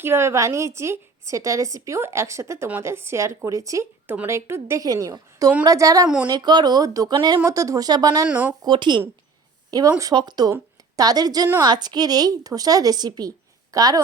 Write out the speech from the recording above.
কীভাবে বানিয়েছি সেটা রেসিপিও একসাথে তোমাদের শেয়ার করেছি, তোমরা একটু দেখে নিও। তোমরা যারা মনে করো দোকানের মতো ধোসা বানানো কঠিন এবং শক্ত, তাদের জন্য আজকের এই ধোসার রেসিপি। কারণ।